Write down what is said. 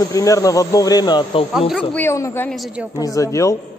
Примерно в одно время оттолкнуться. А вдруг бы я его ногами задел? Не задел.